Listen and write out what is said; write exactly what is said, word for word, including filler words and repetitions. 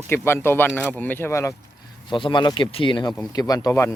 เก็บวันต่อวันนะครับ ผมไม่ใช่ว่าเรา สองสามวันเราเก็บทีนะครับ ผมเก็บวันต่อวัน